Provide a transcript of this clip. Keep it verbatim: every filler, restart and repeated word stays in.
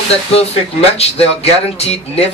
That perfect match, they are guaranteed never.